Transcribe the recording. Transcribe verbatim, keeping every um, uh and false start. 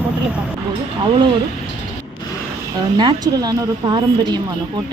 ஹோட்டலை பார்க்கும்போது அவ்வளோ ஒரு நேச்சுரலான ஒரு பாரம்பரியமான ஹோட்டல்.